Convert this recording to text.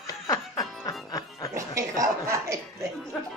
Venga,